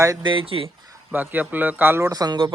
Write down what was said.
द्यायची. बाकी आपलं कालवड संगोपन.